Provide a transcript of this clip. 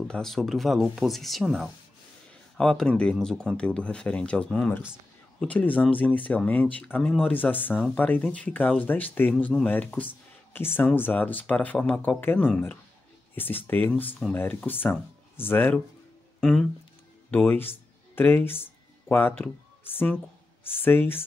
Estudar sobre o valor posicional. Ao aprendermos o conteúdo referente aos números, utilizamos inicialmente a memorização para identificar os 10 termos numéricos que são usados para formar qualquer número. Esses termos numéricos são 0, 1, 2, 3, 4, 5, 6,